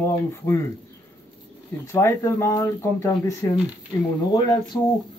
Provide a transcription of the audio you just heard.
Morgen früh. Das zweite Mal kommt da ein bisschen Immunol dazu.